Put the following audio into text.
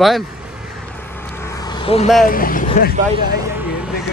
भयौँ। ओ म्यान। बाहिर।